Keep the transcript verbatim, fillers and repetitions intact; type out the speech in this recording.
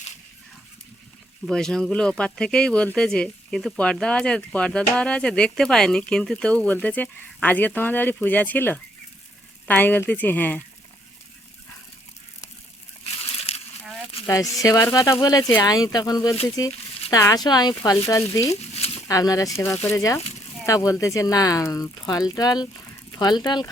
বৈষ্ণবগুলো ওপার থেকেই বলতেছে, কিন্তু পর্দা আছে, পর্দা দেওয়ার আছে, দেখতে পাইনি, কিন্তু তবু বলতেছে আজকে তোমাদের বাড়ি পূজা ছিল? তাই বলতেছি হ্যাঁ। তা সেবার কথা বলেছে, আমি তখন বলতেছি তা আসো আমি ফল টল দিই, আপনারা সেবা করে যাও। তা বলতেছে না, ফল টল ফল টল।